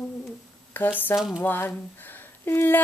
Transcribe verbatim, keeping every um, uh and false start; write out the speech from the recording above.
'Cause someone